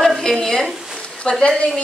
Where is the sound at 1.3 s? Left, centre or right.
Left.